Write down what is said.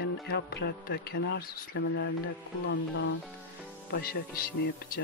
Yaprakta kenar süslemelerinde kullanılan başak işini yapacağız.